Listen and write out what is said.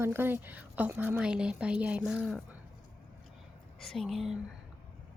มันก็เลยออกมาใหม่เลยใบใหญ่มาก สวยงาม